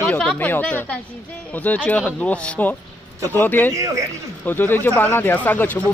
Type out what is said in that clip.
有的没有的，我真的觉得很啰嗦。我昨天就把那两三个全部。